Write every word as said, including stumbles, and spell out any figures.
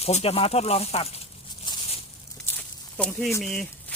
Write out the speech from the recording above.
ผมจะมาทดลองตัด ตรงที่มี